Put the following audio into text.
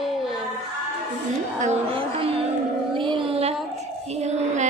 Alhamdulillah.